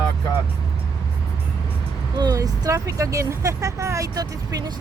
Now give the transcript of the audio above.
Oh, it's traffic again. I thought it's finished.